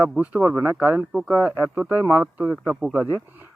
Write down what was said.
বুঝতে পারবে না। কারেন্ট পোকা এতটাই মারাত্মক একটা পোকা যে